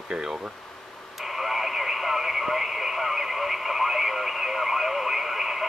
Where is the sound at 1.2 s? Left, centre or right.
Centre.